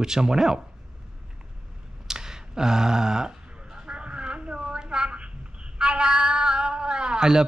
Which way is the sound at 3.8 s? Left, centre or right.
Right.